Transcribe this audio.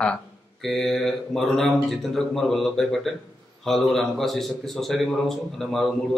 હા. કે મારું નામ જીતેન્દ્ર કુમાર વલ્લભભાઈ પટેલ, હાલ હું રામકા શિવશક્તિ સોસાયટીમાં રહું છું અને મારું મૂળ